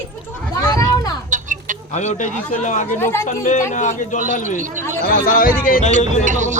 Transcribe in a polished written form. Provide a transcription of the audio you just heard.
দাঁড়াও না। আমি ওটাই জিজ্ঞেস করলাম, আগে লোক টানবে না আগে জল ঢালবে? দাঁড়াও, দাঁড়াও, এদিকে। ওটাই ওই জন্য তখন।